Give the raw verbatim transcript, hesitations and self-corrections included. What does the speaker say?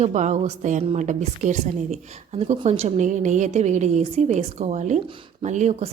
బాగా వస్తాయి అన్నమాట బిస్కెట్స్ అనేది. అందుకు కొంచెం నెయ్యి నెయ్యి అయితే వేడి చేసి వేసుకోవాలి. మళ్ళీ ఒక.